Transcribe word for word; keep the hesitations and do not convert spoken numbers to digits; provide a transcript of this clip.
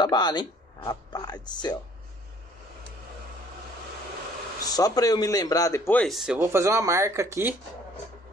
Trabalho, hein? Rapaz do céu. Só pra eu me lembrar depois, eu vou fazer uma marca aqui.